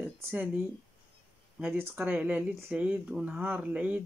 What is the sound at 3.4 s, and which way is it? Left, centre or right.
Speech, right.